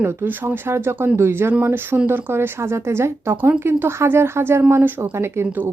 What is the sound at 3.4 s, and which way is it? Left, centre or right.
Speech, right.